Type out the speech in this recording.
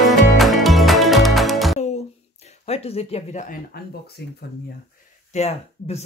Hallo, heute seht ihr wieder ein Unboxing von mir. Der